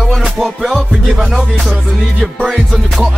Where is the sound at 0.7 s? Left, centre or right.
Centre.